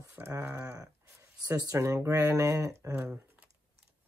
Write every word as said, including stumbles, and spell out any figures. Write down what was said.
Uh, Søstrene Grene. Um,